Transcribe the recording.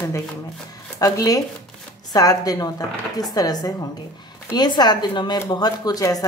जिंदगी में अगले 7 दिनों तक किस तरह से होंगे। ये 7 दिनों में बहुत कुछ ऐसा।